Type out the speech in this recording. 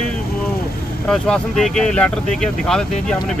वो आश्वासन दे के, लेटर दे के दिखा देते हैं जी हमने।